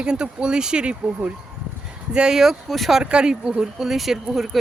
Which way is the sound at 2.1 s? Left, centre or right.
Centre.